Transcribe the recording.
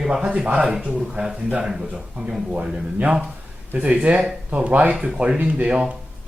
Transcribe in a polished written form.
개발하지 마라, 이쪽으로 가야 된다는 거죠. 환경 보호하려면요. 그래서 이제 the right, 권리인데요.